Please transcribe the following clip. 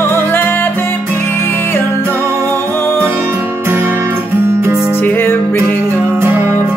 Let me be alone. It's tearing up.